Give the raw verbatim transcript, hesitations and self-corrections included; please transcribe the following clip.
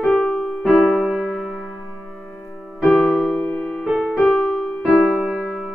(no speech)